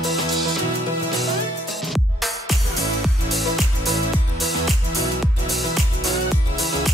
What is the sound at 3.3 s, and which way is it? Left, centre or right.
Music, centre.